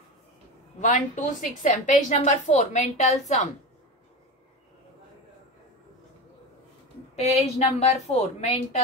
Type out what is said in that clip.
1267, page number 4, mental sum. Page number 4, mental.